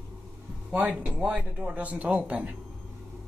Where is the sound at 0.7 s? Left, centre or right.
Centre.